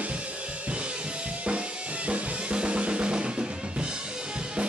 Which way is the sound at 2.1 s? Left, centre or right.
Right.